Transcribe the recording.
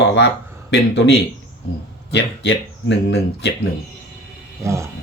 ว่าเป็นตัวนี้ 771171